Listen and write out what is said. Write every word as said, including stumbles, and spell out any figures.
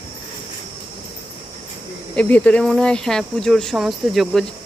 এর ভেতরে মনে হয় হ্যাঁ পুজোর সমস্ত যোগ্য।